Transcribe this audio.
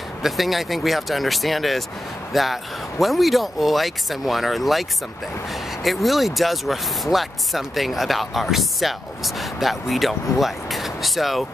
The thing I think we have to understand is that when we don't like someone or like something, it really does reflect something about ourselves that we don't like. So